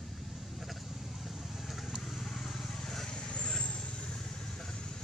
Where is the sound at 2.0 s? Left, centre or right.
Centre.